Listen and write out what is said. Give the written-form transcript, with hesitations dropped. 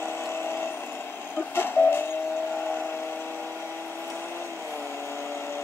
(no speech)